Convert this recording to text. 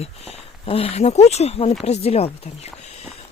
На кучу, вони порозділяли там їх.